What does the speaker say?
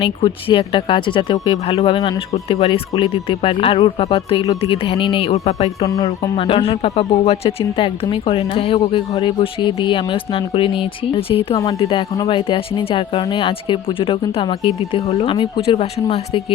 অনেক খুঁজছি একটা কাজ যাতে ওকে ভালোভাবে মানুষ করতে পারি, স্কুলে দিতে পারি। আর ওর পাপা তো এগুলোর দিকে ধ্যানই নেই, ওর পাপা একটু অন্যরকম মানুষ। অন্যর পাপা বউ বাচ্চা চিন্তা একদমই করে না। যাই হোক, ওকে ঘরে বসিয়ে দিয়ে আমিও স্নান করে নিয়েছি। আর যেহেতু আমার দিদা এখনো বাড়িতে আসেনি, যার কারণে আজকের পুজোটাও কিন্তু আমাকেই দিতে হলো। আমি পুজোর বাসন মাজতে গিয়ে